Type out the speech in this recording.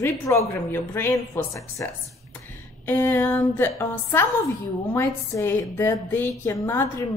Reprogram your brain for success. And some of you might say that they cannot